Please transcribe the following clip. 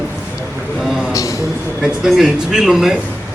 ఖచ్చితంగా హెచ్బీలు ఉన్నాయి.